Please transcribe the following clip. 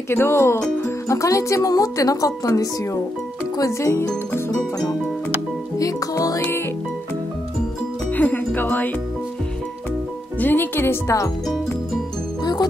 けど、あかねちんも持ってなかったんですよ。これ全員とか揃うかな。え、かわいい。かわいい。12期でした。というこ